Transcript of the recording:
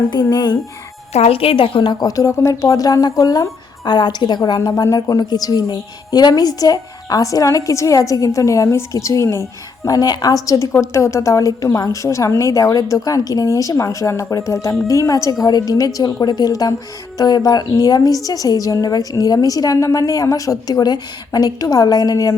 নেই। কালকেই দেখো না কত রকমের পদ রান্না করলাম, আর আজকে দেখো রান্না বান্নার কোনো কিছুই নেই। নিরামিষ যে আঁশের অনেক কিছুই আছে, কিন্তু নিরামিষ কিছুই নেই। মানে আজ যদি করতে হতো তাহলে একটু মাংস, সামনেই দেওরের দোকান, কিনে নিয়ে এসে মাংস রান্না করে ফেলতাম। ডিম আছে ঘরে, ডিমের ঝোল করে ফেলতাম। তো এবার নিরামিষ যে, সেই জন্য এবার নিরামিষই রান্না মানে আমার সত্যি করে মানে একটু ভালো লাগে না নিরামিষ।